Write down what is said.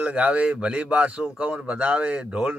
गावे, भली बात सूं कंवर बधावे, ढोल।